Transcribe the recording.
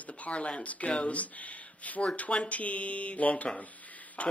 The parlance goes, for 20... Long time.